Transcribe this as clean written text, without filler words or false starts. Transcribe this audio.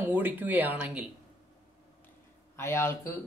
ഓടിക്കുകയാണെങ്കിൽ അയാൾക്ക്